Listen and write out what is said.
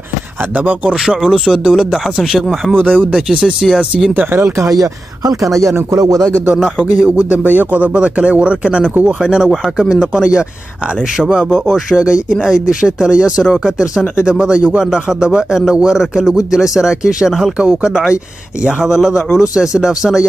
Haddaba qorshe culus oo dowladda Xasan Sheekh Maxamuud ay u dejisay siyaasiyiinta xilalka haya, halkan ayaanan kula wadaagi doonaa xogihii ugu dambeeyey. Qodobada kale ee wararkan aan kugu haynana waxaa ka mid noqonaya Al-Shabaab oo sheegay in ay dishay taliya sare oo ka tirsan ciidamada Uganda. Haddaba eena weerarka lagu dilay saraakiishan halka uu ka dhacay iyo hadallada culus ee isdhaafsanaya.